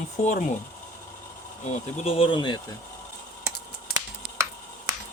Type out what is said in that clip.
Форму. От, і буду воронити.